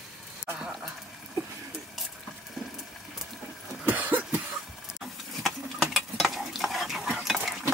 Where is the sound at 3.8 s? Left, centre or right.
Right.